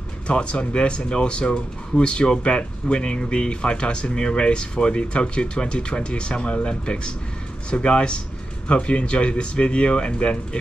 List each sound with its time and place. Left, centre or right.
0.3 s speech: left